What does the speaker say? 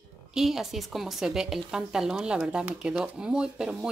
Y así es como se ve el pantalón. La verdad me quedó muy pero muy